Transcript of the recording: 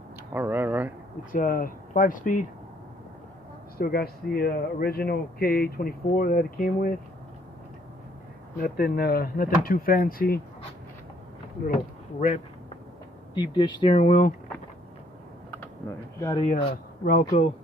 All right, all right. It's 5-speed. Still got the original KA24 that it came with. Nothing too fancy. Little rep deep dish steering wheel. Nice. Got a Ralco